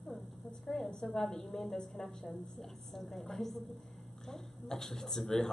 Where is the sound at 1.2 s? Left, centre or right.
Centre.